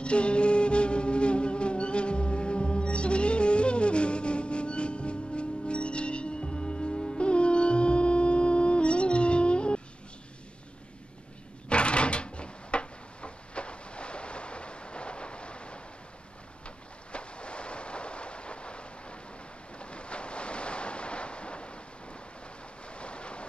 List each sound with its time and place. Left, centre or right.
0.0 s music: left
11.7 s a sound: left
19.8 s ocean: left
22.8 s waves: left